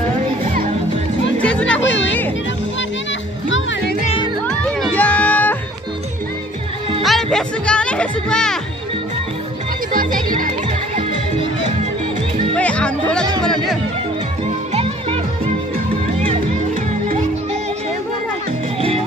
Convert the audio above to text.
तेजुना खोइ। या अरे फेसबुक आउने फेसबुकमा। ओए हाम थोडा बनाउने।